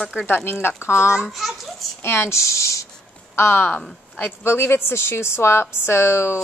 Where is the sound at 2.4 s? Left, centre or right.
Left.